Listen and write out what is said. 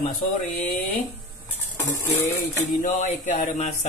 Selamat sore. Oke, iki dino Eka arep masak.